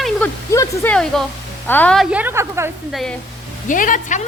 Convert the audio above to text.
이거 주세요, 이거. 아, 얘로 갖고 가겠습니다. 얘. 얘가 장난.